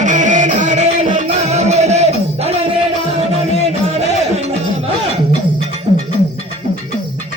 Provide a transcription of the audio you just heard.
நானே நன்னாமலே தனனே நானே நானே நன்னாமா.